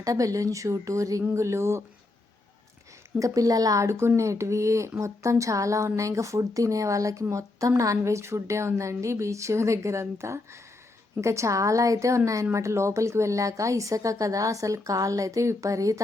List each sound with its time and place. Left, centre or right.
0.0 s speech: right
3.2 s speech: right